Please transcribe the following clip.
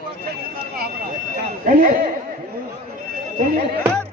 चलिए चलिए।